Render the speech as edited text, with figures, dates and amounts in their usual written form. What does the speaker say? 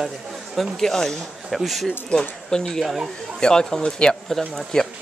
When we get home, we should. Well, when you get home, if I come with you, I don't mind.